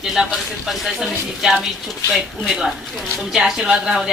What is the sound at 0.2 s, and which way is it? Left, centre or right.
A woman's voice, centre.